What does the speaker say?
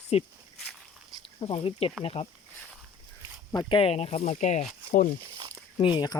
10 2 17นะครับ มาแก้นะครับ มาแก้พ่น นี่นะครับ